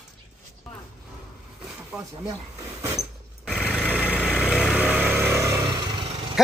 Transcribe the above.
放前面。